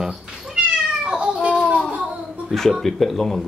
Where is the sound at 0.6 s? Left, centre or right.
Right.